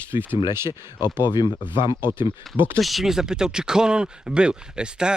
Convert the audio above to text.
I w tym lesie opowiem wam o tym, bo ktoś się mnie zapytał, czy Konon był.